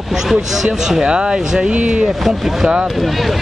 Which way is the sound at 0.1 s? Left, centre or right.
Centre.